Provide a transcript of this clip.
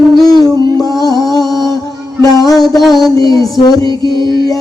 ഉമ്മ നാദാ നീ സ്വർഗീയ.